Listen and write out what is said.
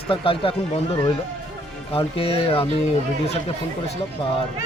রাস্তার কাজটা এখন বন্ধ রইল, কারণ কি আমি বিডিও স্যারকে ফোন করেছিলাম আর।